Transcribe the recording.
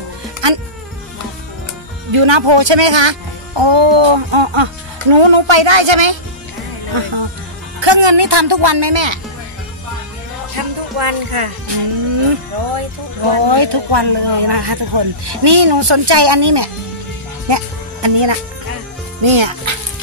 อัน อยู่นาโพใช่ไหมคะ โอ้อ๋ออ๋อหนูไปได้ใช่ไหม อ่าฮะเครื่องเงินนี่ทำทุกวันไหมแม่ ทำทุกวันค่ะ อืม ร้อยทุกวัน โอ้ยทุกวันเลยนะคะทุกคน นี่หนูสนใจอันนี้แม่เนี่ย อันนี้นะ เนี่ย